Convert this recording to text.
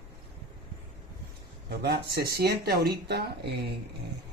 ¿Verdad? Se siente ahorita.